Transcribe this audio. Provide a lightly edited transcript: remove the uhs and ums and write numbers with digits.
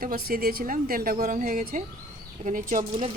বসিয়ে দিয়েছিলাম, তেলটা গরম হয়ে গেছে। এখানে চপগুলো।